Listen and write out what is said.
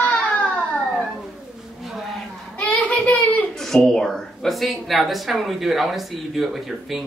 4. Let's see. Now this time when we do it, I want to see you do it with your fingers.